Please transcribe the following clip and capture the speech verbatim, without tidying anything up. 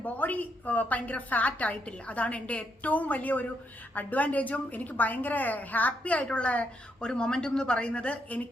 Body ഭയങ്കര fat ആയിട്ടില്ല. അതാണ് എന്റെ ഏറ്റവും വലിയ ഒരു അഡ്വാൻറ്റേജും എനിക്ക് ഭയങ്കര ഹാപ്പി ആയിട്ടുള്ള ഒരു മൊമെൻറ്റും എന്ന് പറയുന്നത്. എനിക്ക്.